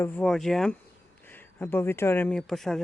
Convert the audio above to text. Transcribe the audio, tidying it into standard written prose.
W wodzie, albo wieczorem je posadzę.